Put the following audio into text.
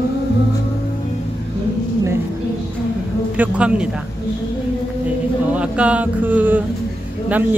네, 벽화입니다. 네, 아까 그 남녀.